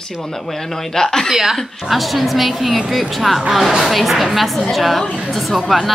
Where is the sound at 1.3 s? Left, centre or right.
Centre.